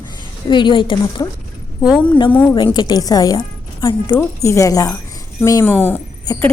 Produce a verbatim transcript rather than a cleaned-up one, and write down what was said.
Video అయితే మాత్రం. ఓం నమో వెంకటేశాయ అంటూ ఈవేళ మేము ఎక్కడ.